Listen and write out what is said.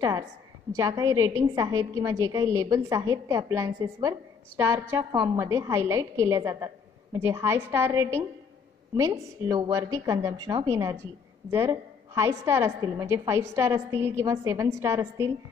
Stars. ज्या काही ratings आहेत किंवा जे काही लेबल्स आहेत, ते अप्लायन्सेसवर स्टारच्या फॉर्ममध्ये हायलाईट केल्या जातात. म्हणजे high star rating means lower the consumption of energy. जर हाय स्टार असतील, म्हणजे 5 स्टार असतील किंवा 7 स्टार असतील.